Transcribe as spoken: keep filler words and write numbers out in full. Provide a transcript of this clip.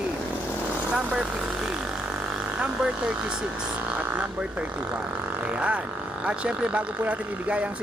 Number fifteen, number thirty-six, at number thirty-one. Ayan. At syempre, bago po natin ibigay ang